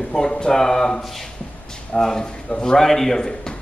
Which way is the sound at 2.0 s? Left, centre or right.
Centre.